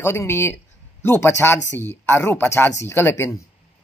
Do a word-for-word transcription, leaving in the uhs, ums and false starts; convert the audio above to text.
เขาถึงมีรูปฌานสี่อรูปฌานสี่ก็เลยเป็น